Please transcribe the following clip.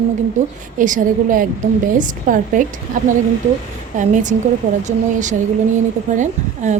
কিন্তু এই শাড়িগুলো একদম বেস্ট, পারফেক্ট। আপনারা কিন্তু ম্যাচিং করে পরার জন্য এই শাড়িগুলো নিয়ে নিতে পারেন।